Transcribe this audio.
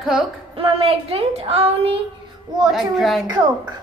Coke? Mommy, I drink only water with Coke.